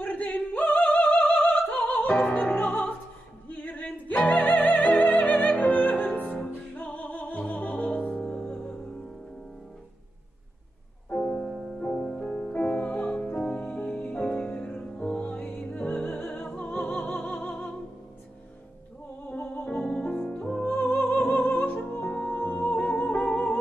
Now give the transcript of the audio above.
Den Mut aufgebracht, dir entgegen zu lachen. Gab dir meine Hand, doch du.